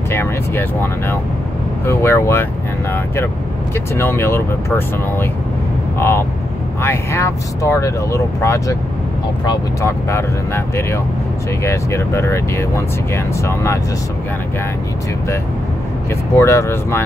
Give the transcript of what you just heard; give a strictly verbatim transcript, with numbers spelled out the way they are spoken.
Camera if you guys want to know who, where, what, and uh, get a get to know me a little bit personally. Um, I have started a little project. I'll probably talk about it in that video so you guys get a better idea once again. So I'm not just some kind of guy on YouTube that gets bored out of his mind.